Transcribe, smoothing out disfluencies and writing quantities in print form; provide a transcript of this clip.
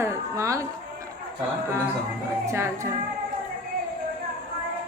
మామూలుగా. చాలా కొంచెం. చాలు చాలు.